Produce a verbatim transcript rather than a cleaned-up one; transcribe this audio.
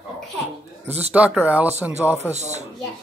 Okay. Is this Doctor Allison's office? Yes.